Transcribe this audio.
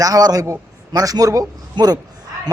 যা হওয়ার হইব, মানুষ মরবো মরুক।